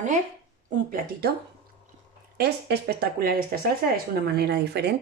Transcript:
Poner un platito. Es espectacular esta salsa, es una manera diferente.